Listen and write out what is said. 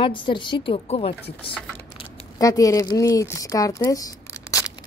Manchester City ο Κόβατσιτς. Κάτι ερευνεί τις κάρτες.